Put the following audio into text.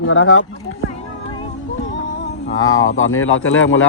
กันนะครับ อ้าวตอนนี้เราจะเริ่มกันแล้ว